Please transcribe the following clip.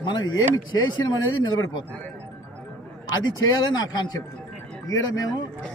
మనం ఏమి చేసినామనేది నిలబడిపోతుంది. అది చేయాలని నా కాన్సెప్ట్. ఈడ మేము.